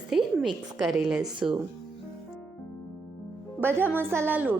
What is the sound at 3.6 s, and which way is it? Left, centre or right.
Speech, right.